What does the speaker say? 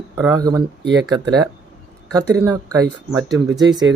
ராகவன் இயக்கத்தில் கத்ரினா கைஃப் மற்றும் விஜய்.